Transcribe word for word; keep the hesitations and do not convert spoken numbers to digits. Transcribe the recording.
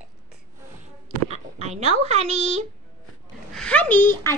I, I know, honey. Honey, I